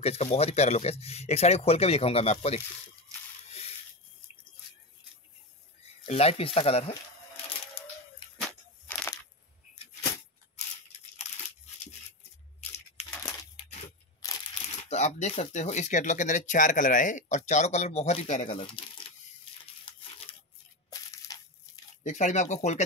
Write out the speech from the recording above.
इसका बहुत ही प्यारा लुक है। एक साड़ी खोल के भी दिखाऊंगा मैं आपको, देख सकते हो लाइट पिस्ता कलर है। तो आप देख सकते हो इस कैटलॉग के अंदर चार कलर आए और चारों कलर बहुत ही प्यारे कलर है। एक साड़ी मैं आपको खोल के।